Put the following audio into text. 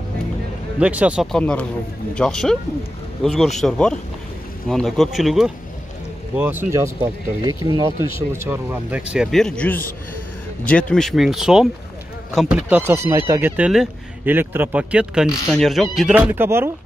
Nexia саткандар жакшы, өзгөрүштөр бар. Мындай көпчүлүгү баасын жазып калыптыр. 2006 жылы чыгарылган Nexia 1, 170 000 сом. Комплектациясын айта кетели: электропакет, кондиционер жок, гидравлика барбы?